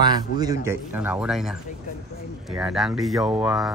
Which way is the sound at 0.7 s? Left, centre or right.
Centre.